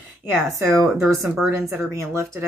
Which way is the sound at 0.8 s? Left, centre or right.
Right.